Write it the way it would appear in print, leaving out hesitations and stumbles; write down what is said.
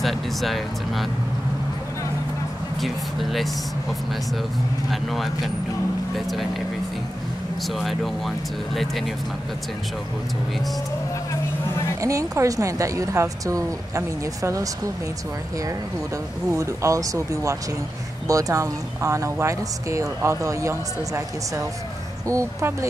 That desire to not give less of myself. I know I can do better in everything, so I don't want to let any of my potential go to waste. Any encouragement that you'd have to, I mean, your fellow schoolmates who are here, who would also be watching, but on a wider scale, other youngsters like yourself who probably